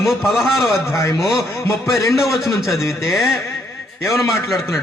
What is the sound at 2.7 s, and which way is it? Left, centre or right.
Speech, left.